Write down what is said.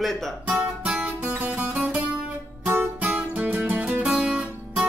Completa.